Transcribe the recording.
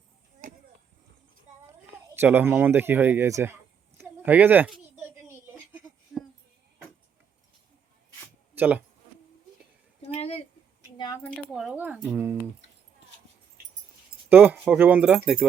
চলো মামন দেখি হয়ে গেছে, হয়ে গেছে, চলো। তুমি আগে জামা প্যান্টটা পরো গো। তো ওকে বন্ধুরা, দেখতে।